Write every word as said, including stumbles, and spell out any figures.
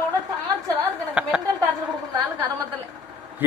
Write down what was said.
டார்ச்சரா இருக்கு எனக்கு, mental torture கொடுக்குறதால கரமத்துல.